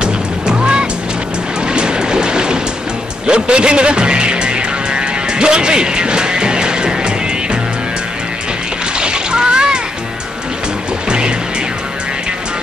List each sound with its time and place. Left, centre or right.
0.0 s music: right
8.9 s splash: right
11.1 s music: right